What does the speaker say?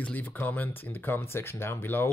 Leave a comment in the comment section down below.